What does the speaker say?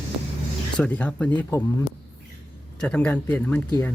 สวัสดีครับ วันนี้ผม จะทำการเปลี่ยนน้ำมันเกียร์